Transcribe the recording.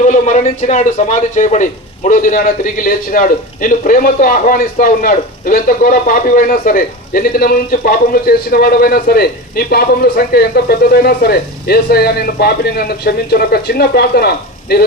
మరణించినాడు, సమాధి చేయబడి మూడో దినాన తిరిగి లేచినాడు. నిన్ను ప్రేమతో ఆహ్వానిస్తా ఉన్నాడు. నువ్వెంత ఘోర పాపివైనా సరే, ఎన్ని దినముల నుంచి పాపములు చేసిన వాడవైనా సరే, నీ పాపముల సంఖ్య ఎంత పెద్దదైనా సరే, యేసయ్యా నిన్ను పాపిని నన్ను క్షమించను ఒక చిన్న ప్రార్థన నీ.